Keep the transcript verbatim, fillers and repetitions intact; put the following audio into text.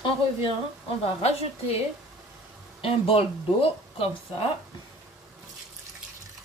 On revient, on va rajouter un bol d'eau comme ça.